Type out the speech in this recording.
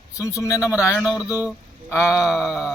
ಸುಮ್ಮನೆ ನಮ್ಮ ರಾಯಣ್ಣವ್ರದ್ದು.